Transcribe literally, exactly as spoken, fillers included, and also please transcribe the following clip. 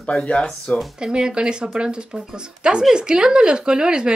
Payaso. Termina con eso pronto, esponjoso. Estás mezclando los colores,